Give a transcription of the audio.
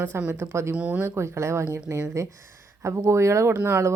സമയത്ത് 13 കോഴികളെ വാങ്ങിയിട്ടുണ്ടായിരുന്നത്. അപ്പോൾ കോഴികളെ കൊടുക്കുന്ന ആൾ.